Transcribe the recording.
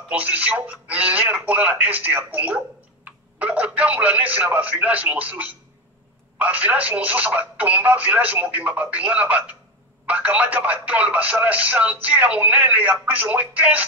Concession minière kuna na est ya Congo. Bokotambola nesi na bavillage mosusu, bavillage mosusu batumba village mobimba, babengana bato, bakamata batôle, basala chantier ya monene ya plus ou moins 15.